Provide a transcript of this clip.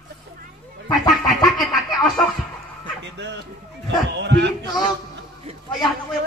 Cacak-cacak eta teh osok. Hideung. Wayahna we.